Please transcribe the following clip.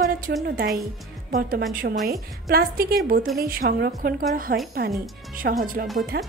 করার জন্য দায়ী। বর্তমান সময়ে প্লাস্টিকের বোতলেই সংরক্ষণ করা হয় পানি। সহজলভ্যতা।